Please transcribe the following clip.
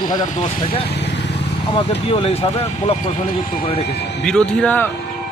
2010 থেকে আমাকে বিএলও হিসাবে ব্লক প্রশাসনে নিযুক্ত করে রেখেছে। বিরোধীরা।